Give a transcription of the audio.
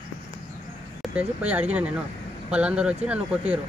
చెప్పేసి పోయి అడిగిన నేను, వాళ్ళందరూ వచ్చి నన్ను కొట్టిరు.